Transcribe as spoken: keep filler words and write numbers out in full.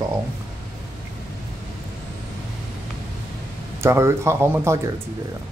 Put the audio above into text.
擋。但係佢可唔可以 target 自己啊？